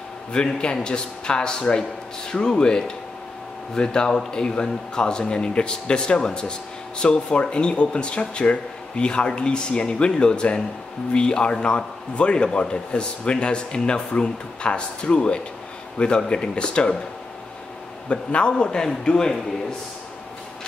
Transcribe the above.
Wind can just pass right through it without even causing any disturbances. So for any open structure, we hardly see any wind loads and we are not worried about it, as wind has enough room to pass through it without getting disturbed. But now what I'm doing is,